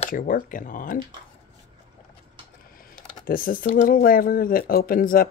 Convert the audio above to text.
You're working on. This is the little lever that opens up.